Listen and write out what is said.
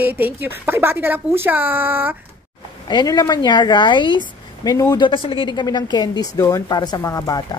Thank you. Pakibati na lang po siya. Ayan yung laman niya, rice, menudo, tapos nilagay din kami ng candies doon para sa mga bata.